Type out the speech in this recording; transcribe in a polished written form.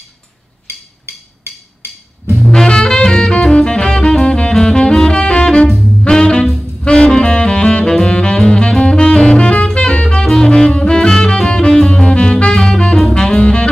(no speech)